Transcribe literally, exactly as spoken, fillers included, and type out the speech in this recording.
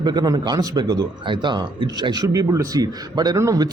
ಬೇಕಾದ್ರೆ ನನಗೆ ಕಾಣಿಸ್ಬೇಕದು, ಆಯಿತಾ? It I should be able to see, but I don't know which.